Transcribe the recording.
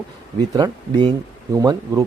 વિતરણ being human group.